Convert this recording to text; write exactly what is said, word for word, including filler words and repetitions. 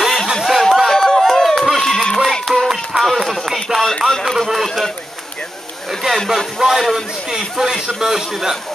Leaves himself back, pushes his weight forward, which powers the ski down under the water. Again, both rider and ski fully submerged in that.